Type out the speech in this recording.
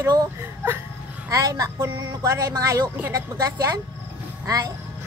Ay, kun kuwan ay mangayo man sanda't bugas yan. Ay,